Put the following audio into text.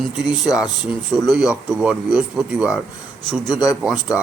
29শে আশ্বিন 16ই October বৃহস্পতিবার, সূর্যোদয় 5টা।